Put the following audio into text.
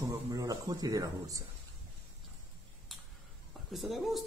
Me lo racconti della corsa? Ma questa d'agosto.